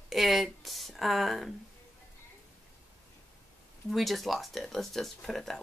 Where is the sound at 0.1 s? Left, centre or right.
Centre.